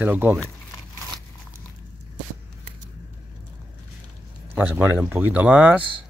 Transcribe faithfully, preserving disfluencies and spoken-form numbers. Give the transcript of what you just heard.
Se lo come. Vamos a poner un poquito más.